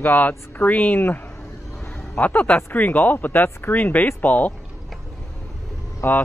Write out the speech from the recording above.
Got screen. I thought that's screen golf, but that's screen baseball.